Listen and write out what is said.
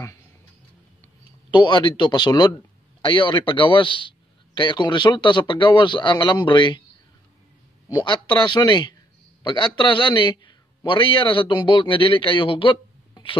Tuwa didto pasulod, ayaw ari pagawas. Kay akong resulta sa paggawas ang alambre, mo atras man eh. Pag atras ani, moariya na sa tong bolt nga dili kayo hugot. So